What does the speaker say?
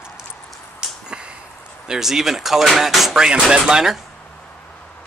There's even a color match spray and bed liner.